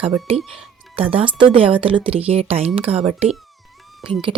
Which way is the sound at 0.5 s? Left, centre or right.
Right.